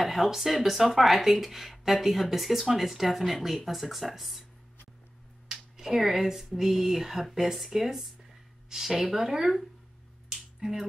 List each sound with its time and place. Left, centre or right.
0.0 s speech: centre
5.5 s speech: centre
10.3 s finger snapping: centre